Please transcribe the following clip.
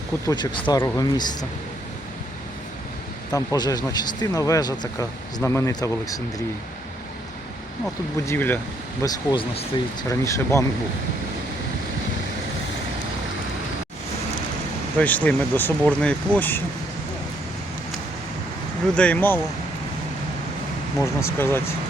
Куточок старого міста. Там пожежна частина, вежа така знаменита в Олександрії. Ну, а тут будівля безхозна стоїть, раніше банк був. Дійшли ми до Соборної площі. Людей мало, можна сказати.